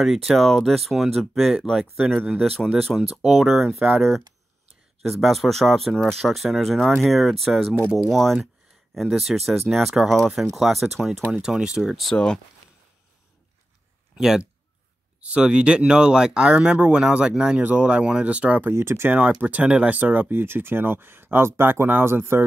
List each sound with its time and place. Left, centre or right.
0.0 s speech: centre
14.1 s speech: centre
18.7 s speech: right